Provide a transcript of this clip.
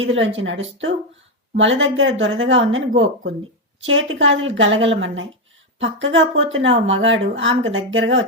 వీధిలోంచి నడుస్తూ మొల దగ్గర దురదగా ఉందని గోక్కుంది. చేతి గాజులు గలగలమన్నాయి. పక్కగా పోతున్న ఓ మగాడు ఆమెకు దగ్గరగా.